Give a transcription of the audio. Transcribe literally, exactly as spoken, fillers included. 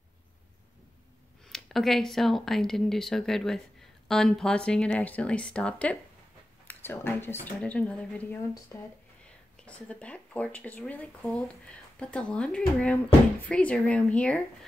Okay, so I didn't do so good with unpausing it. I accidentally stopped it. So I just started another video instead. Okay, so the back porch is really cold, but the laundry room and freezer room here